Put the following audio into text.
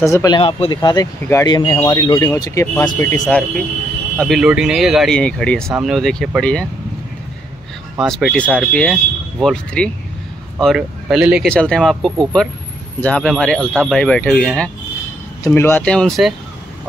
सबसे पहले हम आपको दिखा दें कि गाड़ी हमें हमारी लोडिंग हो चुकी है, 5 पेटी SRP। अभी लोडिंग नहीं है, गाड़ी यहीं खड़ी है, सामने वो देखिए पड़ी है, 5 पेटी SRP है, वोल्फ 3। और पहले लेके चलते हैं हम आपको ऊपर, जहाँ पे हमारे अल्ताफ़ भाई बैठे हुए हैं, तो मिलवाते हैं उनसे।